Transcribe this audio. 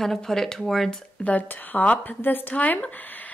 Kind of put it towards the top this time.